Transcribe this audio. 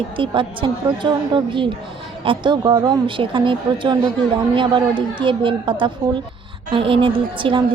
দেখতেই পাচ্ছেন প্রচণ্ড ভিড়, এত গরম সেখানে প্রচণ্ড ভিড়। আমি আবার ওদিক দিয়ে বেলপাতা ফুল এনে দিচ্ছিলাম।